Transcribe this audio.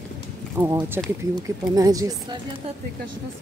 O, čia kaip jaukiai po medžiais. Ta vieta tai kažkas.